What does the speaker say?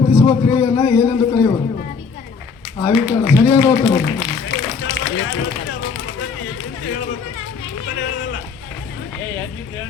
ಪರಿವರ್ತಿಸುವ ಕ್ರಿಯೆಯನ್ನು ಏನೆಂದು ಕರೆಯುವರು? ಆವೀಕರಣ. ಸರಿಯಾದ ಉತ್ತರ.